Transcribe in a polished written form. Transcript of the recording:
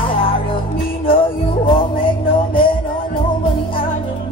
Out of me, no, you won't make no man or no money out of me.